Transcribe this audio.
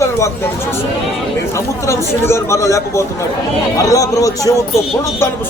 వాగ్దానం చేశాం. మేము నమ్ముతున్నాం, శ్రీను గారు మరలా లేపబోతున్నాడు. మరలా ప్రభు జీవంతో పునరుత్థానం.